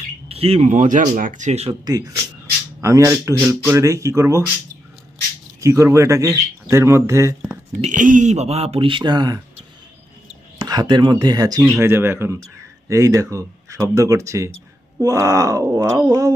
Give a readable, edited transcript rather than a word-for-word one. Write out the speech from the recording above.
কি মজা লাগছে সত্যি। আমি আর একটু হেল্প করে দেই। কি করব, কি করব এটাকে হাতের মধ্যে, এই বাবা পড়িস না, হাতের মধ্যে হ্যাচিং হয়ে যাবে এখন। এই দেখো শব্দ করছে। Wow wow wow.